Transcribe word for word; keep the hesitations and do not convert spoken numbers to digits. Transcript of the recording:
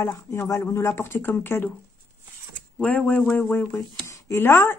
Et on va nous l'apporter comme cadeau. Ouais, ouais, ouais, ouais, ouais. Et là,